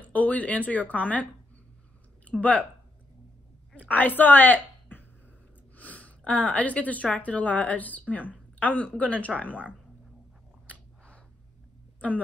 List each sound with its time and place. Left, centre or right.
0.0 s speech: left
2.2 s speech: centre
3.7 s speech: left
9.5 s speech: right